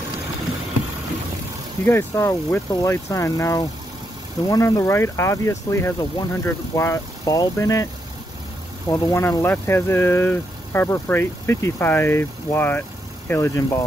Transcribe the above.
You guys saw with the lights on. Now, the one on the right obviously has a 100 watt bulb in it, while the one on the left has a Harbor Freight 55 watt halogen bulb.